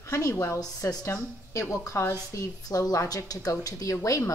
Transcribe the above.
Honeywell system, it will cause the FloLogic to go to the away